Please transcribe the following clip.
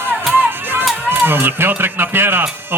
Dobrze, Piotrek napiera.